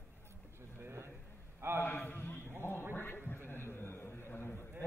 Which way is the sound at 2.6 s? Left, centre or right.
Left.